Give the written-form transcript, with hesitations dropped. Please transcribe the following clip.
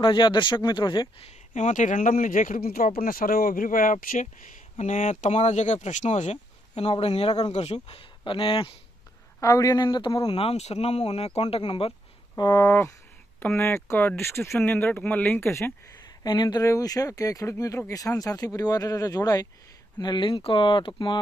આપણા જે આ દર્શક મિત્રો છે એમાંથી રેન્ડમલી જે ખેડૂત મિત્રો આપણને સારો એવો અભિપ્રાય આપશે અને તમારા જે કંઈ પ્રશ્નો છે એનું આપણે નિરાકરણ કરશું. અને આ વિડીયોની અંદર તમારું નામ, સરનામું અને કોન્ટેક્ટ નંબર તમને એક ડિસ્ક્રિપ્શનની અંદર ટૂંકમાં લિંક છે, એની અંદર એવું છે કે ખેડૂત મિત્રો કિસાન સારથી પરિવાર જોડાય અને લિંક ટૂંકમાં.